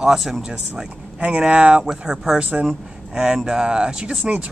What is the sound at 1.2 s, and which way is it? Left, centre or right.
Speech, right.